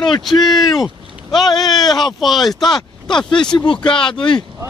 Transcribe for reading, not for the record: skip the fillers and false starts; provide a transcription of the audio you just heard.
Garotinho! Aê, rapaz, tá facebookado, hein?